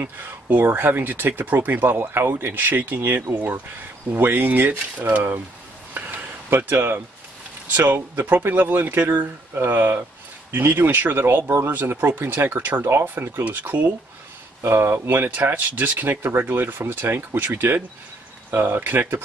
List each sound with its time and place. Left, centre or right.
0.0 s speech: right
5.9 s a sound: right
6.7 s speech: right
12.5 s speech: right
12.8 s speech: right
13.4 s speech: right
14.7 s speech: right
15.0 s speech: right
16.2 s speech: right